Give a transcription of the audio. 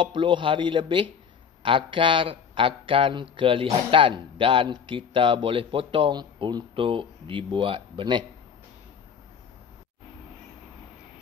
20 hari lebih, akar akan kelihatan dan kita boleh potong untuk dibuat benih.